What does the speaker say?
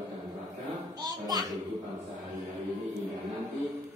Dan Raka dalam kehidupan sehari-hari ini hingga nanti.